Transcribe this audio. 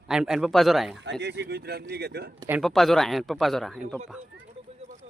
N પપ્પા જોરા. દેશી ગુજરાત નહીં કહેતો. એન પપ્પા જોરા, એન પપ્પા જોરા, એન પપ્પા.